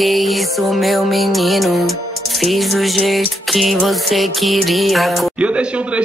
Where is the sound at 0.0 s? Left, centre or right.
Centre.